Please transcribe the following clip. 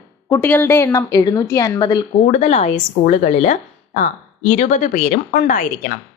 കുട്ടികളുടെ എണ്ണം 750-ൽ കൂടുതലായ സ്കൂളുകളിൽ 20 പേരും ഉണ്ടായിരിക്കണം.